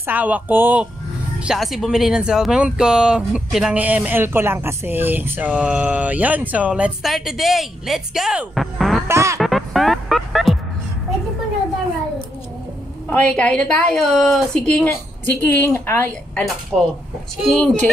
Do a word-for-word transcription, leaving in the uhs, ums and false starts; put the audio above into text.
Asawa ko. Siya kasi bumili ng cellphone ko. Pinang-M L ko lang kasi. So, yun. So, let's start the day. Let's go! Pa! Pwede ko na. Okay, kain na tayo. Si King, si King, ay, anak ko. Si King J.